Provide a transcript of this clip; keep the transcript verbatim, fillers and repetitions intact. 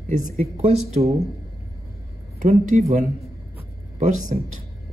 Is equals to twenty-one percent.